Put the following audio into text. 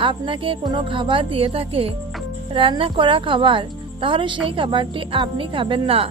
আপনাকে কোনো খাবার দিয়ে থাকে, রান্না করা খাবার, তাহলে সেই খাবারটি আপনি খাবেন না।